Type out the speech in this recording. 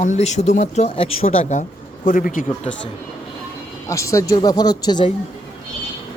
Only শুধুমাত্র 100 টাকা করে বিক্রি করতেছে। আশ্চর্যের ব্যাপার হচ্ছে যাই।